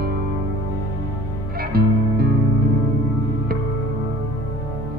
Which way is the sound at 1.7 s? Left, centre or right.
Right.